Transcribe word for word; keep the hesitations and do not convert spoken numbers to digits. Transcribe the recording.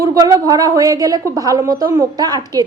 পুরগুলো ভরা হয়ে গেলে খুব ভালো মতো মুখটা আটকে।